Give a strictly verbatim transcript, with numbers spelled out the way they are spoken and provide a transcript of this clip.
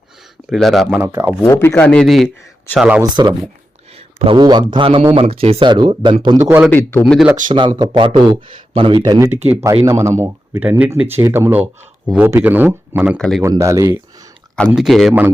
ప్రియులారా, మనకు ఆ ఓపిక అనేది చాలా అవసరము. ప్రభు వాగ్దానము మనకు చేశాడు. దాన్ని పొందుకోవాలంటే ఈ తొమ్మిది లక్షణాలతో పాటు మనం వీటన్నిటికీ పైన మనము వీటన్నిటిని చేయటంలో ఓపికను మనం కలిగి ఉండాలి. అందుకే మనం.